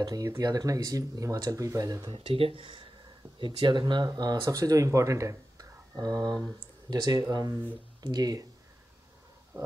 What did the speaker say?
हैं, ये याद रखना, इसी हिमाचल पे ही पाए जाते हैं, ठीक है। एक चीज़ याद रखना, सबसे जो इम्पोर्टेंट है, जैसे ये।